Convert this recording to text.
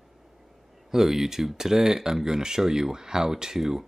Hello YouTube, today I'm going to show you how to